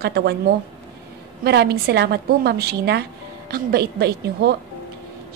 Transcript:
Katawan mo. Maraming salamat po, Ma'am Sheena. Ang bait-bait niyo ho.